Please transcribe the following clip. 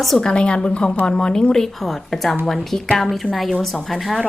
สู่การรายงานบุญครองพร Morning Report ประจำวันที่ 9 มิถุนายน